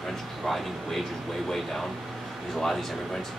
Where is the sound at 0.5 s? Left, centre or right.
Centre.